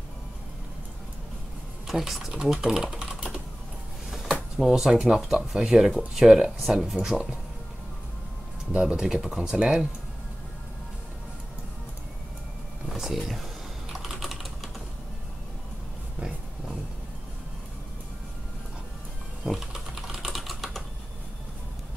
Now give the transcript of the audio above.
Tekst bortemål. Så må vi også ha en knapp da, for å kjøre selve funksjonen. Da er det bare å trykke på kanseller. Jeg sier nei, sånn.